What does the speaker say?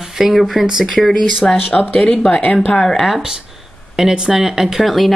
Fingerprint Security slash updated by EmpireApps, and it's currently